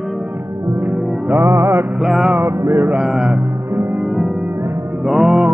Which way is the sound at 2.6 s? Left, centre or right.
Right.